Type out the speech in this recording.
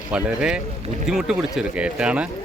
വളരെ ബുദ്ധിമുട്ട് പിടിച്ചൊരു കയറ്റാണ്.